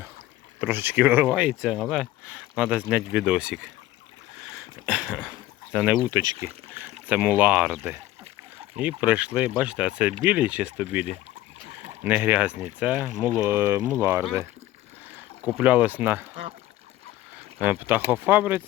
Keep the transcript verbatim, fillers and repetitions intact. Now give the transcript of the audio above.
Трошечки виливається, але треба зняти відосик. Це не уточки, це муларди. І прийшли, бачите, а це білі, чисто білі, не грязні, це мул- муларди. Куплялось на е, птахофабриці.